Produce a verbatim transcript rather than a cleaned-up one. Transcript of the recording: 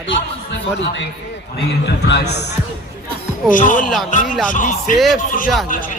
Sorry. Enterprise. O, lovely, lovely save Suja.